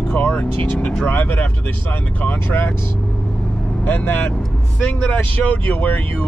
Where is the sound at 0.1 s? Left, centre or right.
Left.